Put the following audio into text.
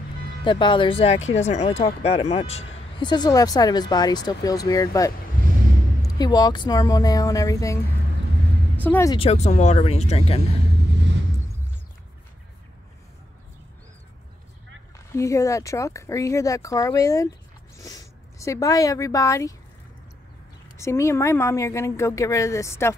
That bothers Zach. He doesn't really talk about it much. He says the left side of his body still feels weird, but he walks normal now and everything. Sometimes he chokes on water when he's drinking. You hear that truck? Or you hear that car, Waylon? Say bye, everybody. See, me and my mommy are going to go get rid of this stuff.